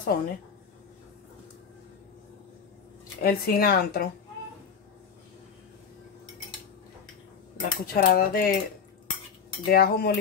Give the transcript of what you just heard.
El cilantro, la cucharada de ajo molido.